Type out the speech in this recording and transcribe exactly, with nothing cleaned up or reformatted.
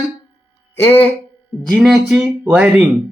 A, जिन्याची wiring.